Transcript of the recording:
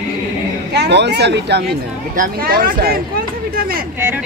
कौन सा विटामिन है? विटामिन कौन सा है? कौन सा विटामिन?